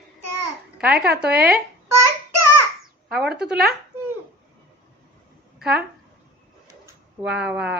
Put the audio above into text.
काय खातोय? आवडतं तुला? खा. वा वा.